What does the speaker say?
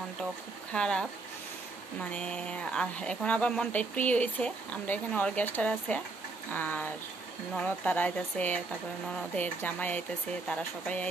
মনটাও খুব খারাপ, মানে এখন আবার মনটা একটু ইয়ে হয়েছে। আমরা এখানে অর্কেস্ট্রা আছে, আর ননদ তারা আইতেছে, তারপরে ননদের জামাই আইতেছে, তারা সবাই।